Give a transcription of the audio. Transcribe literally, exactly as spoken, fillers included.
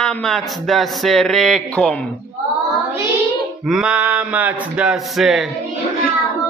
Mamac da se rekom. Mamac da se.